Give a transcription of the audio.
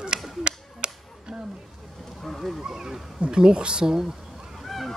Und Luchs so.